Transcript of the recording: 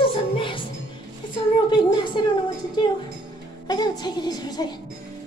This is a mess. It's a real big mess. I don't know what to do. I gotta take it easy for a second.